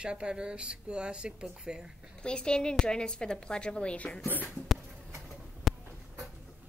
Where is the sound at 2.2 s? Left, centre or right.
Centre.